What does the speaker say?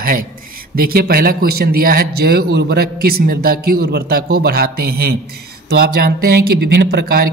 है। देखिए, पहला क्वेश्चन दिया है, जैव उर्वरक किस मृदा की उर्वरता को बढ़ाते हैं? तो आप जानते हैं कि विभिन्न प्रकार